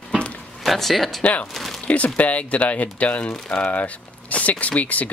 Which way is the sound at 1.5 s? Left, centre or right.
Centre.